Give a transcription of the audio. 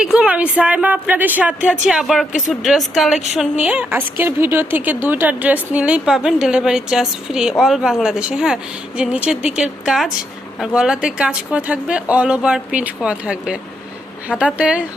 আলাইকুম, আমি সাইমা আপনাদের সাথে আছি আবার কিছু ড্রেস কালেকশন নিয়ে। আজকের ভিডিও থেকে দুইটা ড্রেস নিলেই পাবেন delivery charge free all বাংলাদেশে। হ্যাঁ, যে নিচের দিকের কাজ আর গলাতে কাজ করা থাকবে, all over print করা থাকবে, হাতাতে।